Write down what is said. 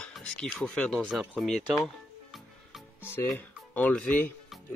Ce qu'il faut faire dans un premier temps, c'est enlever